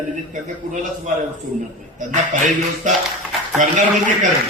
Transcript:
आलेले आहेत, त्यांना कुणालाच वाऱ्यावर सोडणार नाही. त्यांना पर्याय व्यवस्था करणार म्हणजे करणार.